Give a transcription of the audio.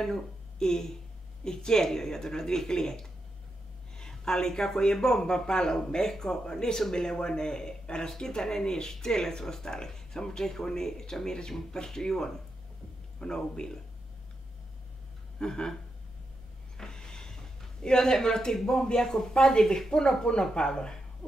I kćer joj od ono 2 ljeta. Ali kako je bomba pala u Mehko, nisu bile one raskitane niš, cijele su ostale. Samo čeh oni, što mi rećemo, prši on, ono ubilo. Aha. I onda je bilo tih bombi jako padljivih, puno, puno palo.